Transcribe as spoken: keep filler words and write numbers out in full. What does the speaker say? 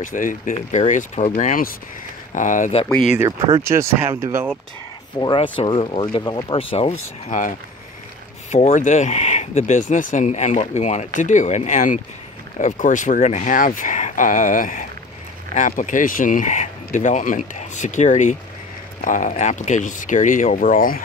The, the various programs uh, that we either purchase, have developed for us, or, or develop ourselves uh, for the, the business and, and what we want it to do. And, and of course, we're gonna have uh, application development security, uh, application security overall.